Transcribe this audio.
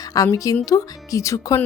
আমি কিন্তু কিছুক্ষণ।